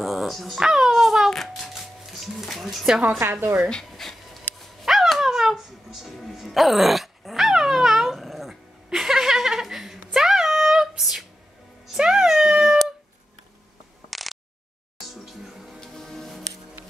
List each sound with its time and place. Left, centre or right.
0.0 s speech: centre
0.6 s a sound: centre
1.5 s music: centre
3.2 s a woman's voice: right
3.6 s dog: centre
6.0 s music: centre
11.9 s cat: centre
14.1 s a sound: centre
15.3 s music: centre
15.8 s music: centre